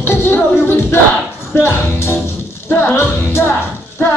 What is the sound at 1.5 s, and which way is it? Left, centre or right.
Speech, left.